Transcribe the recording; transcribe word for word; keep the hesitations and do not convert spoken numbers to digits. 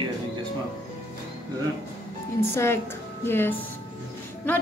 I think this one. Is it? Insect, yes. Not.